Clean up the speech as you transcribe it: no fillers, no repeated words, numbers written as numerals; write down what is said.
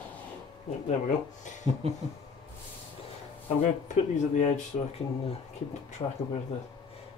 Yep, there we go. I'm going to put these at the edge so I can keep track of where the